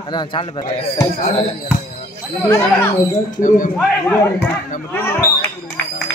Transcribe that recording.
அதான் சார்ல. நம்ம.